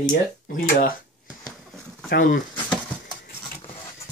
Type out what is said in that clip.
Yet we found.